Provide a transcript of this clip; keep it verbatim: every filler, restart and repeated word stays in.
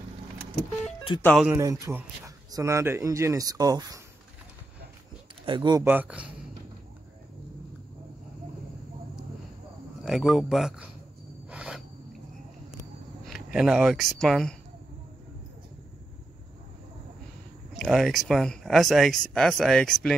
two thousand twelve. So now the engine is off. I go back. I go back and I'll expand. I expand as I as I explained.